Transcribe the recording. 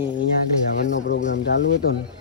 અહીંયા આગળ હવનનો પ્રોગ્રામ ચાલુ હતો ને.